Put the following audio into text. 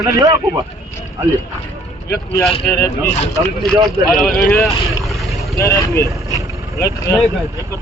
નથી હો આખું હાલ્યો. 21, 13, 21. કંપની જવાબદારી. હાલો, 13, 21.